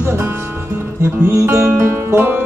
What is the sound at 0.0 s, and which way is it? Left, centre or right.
Music, right.